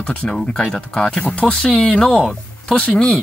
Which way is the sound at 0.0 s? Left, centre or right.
Left.